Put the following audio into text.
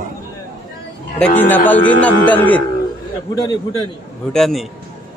এটা কি নেপাল গির না ভুটান গির? ভুটানি, ভুটানি। ভুটানি।